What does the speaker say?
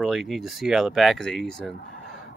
Really need to see out of the back of these, and